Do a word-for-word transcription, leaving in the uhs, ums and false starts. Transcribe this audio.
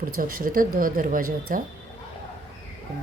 पुढचं अक्षर येतं द दरवाजाचा.